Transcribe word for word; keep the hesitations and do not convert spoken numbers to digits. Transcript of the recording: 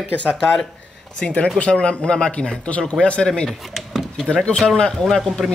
Que sacar sin tener que usar una, una máquina. Entonces lo que voy a hacer es, mire, sin tener que usar una, una comprimidora.